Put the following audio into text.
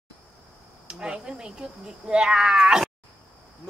I ain't finna be cooked. Yeah.